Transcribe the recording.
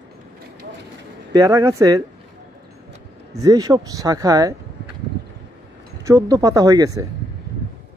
পেয়ারা গাছের যেসব শাখায় 14 পাতা হয়ে গেছে।